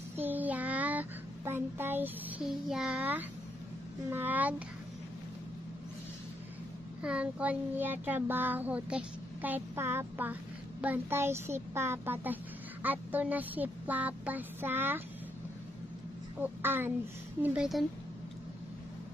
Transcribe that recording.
Siya, bantay siya mag ang kuan niya trabaho, tas kay Papa, bantay si Papa, tas adto na si Papa sa kuan. Ano ba ito?